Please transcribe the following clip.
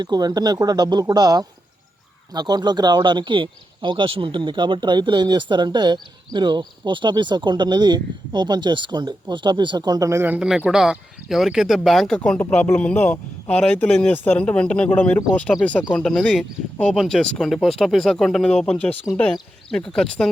మీకు వెంటనే కూడా డబ్బులు కూడా అకౌంట్లోకి రావడానికి అవకాశం ఉంటుంది. కాబట్టి రైతులు ఏం చేస్తారంటే మీరు post office account అనేది ఓపెన్ చేసుకోండి. Post office account అనేది వెంటనే కూడా ఎవరికైతే bank account problem ఉందో ఆ రైతులు ఏం చేస్తారంటే వెంటనే కూడా మీరు post office account అనేది ఓపెన్ చేసుకోండి. Post office account అనేది ఓపెన్ చేసుకుంటే మీకు ఖచ్చితంగా.